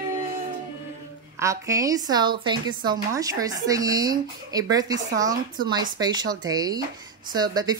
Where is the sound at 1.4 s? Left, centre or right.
Centre.